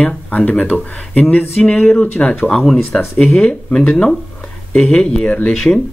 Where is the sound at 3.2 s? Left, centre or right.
Centre.